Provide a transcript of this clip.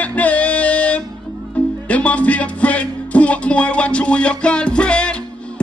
Them. Them a fake friend. Portmore, watch who you call friend.